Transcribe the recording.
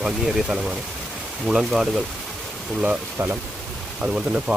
ഭംഗിയേറിയ സ്ഥലമാണ്. മുളങ്കാടുകൾ ഉള്ള സ്ഥലം. അതുപോലെ തന്നെ.